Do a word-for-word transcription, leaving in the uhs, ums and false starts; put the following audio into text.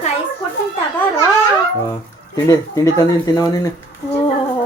ಕೊಡ್ತೀನಿ ತಗಾರೋ. ಹಾಂ, ತಿಂಡಿ ತಿಂಡಿ ತಂದಿನಿ, ತಿನ್ನವ ನೀನು. ಓ.